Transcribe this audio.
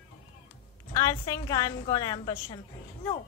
I think I'm gonna ambush him. No.